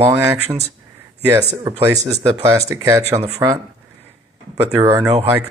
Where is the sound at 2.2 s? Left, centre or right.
Centre.